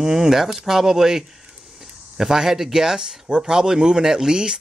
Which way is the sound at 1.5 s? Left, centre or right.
Centre.